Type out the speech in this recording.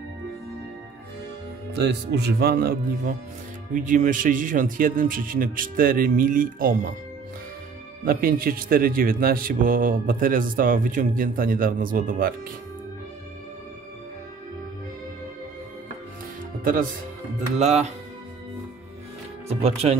To jest używane ogniwo. Widzimy 61,4 milioma. Napięcie 4,19, bo bateria została wyciągnięta niedawno z ładowarki. A teraz dla zobaczenia.